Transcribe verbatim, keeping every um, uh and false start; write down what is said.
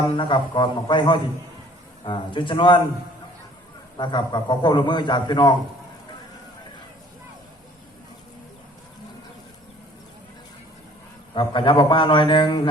นะครับก่อนบั้งไฟเฮาสิ อ่าจุดชนวน นะครับกับขอความร่วมมือจากพี่น้อง ครับขยับออกมาหน่อยหนึง.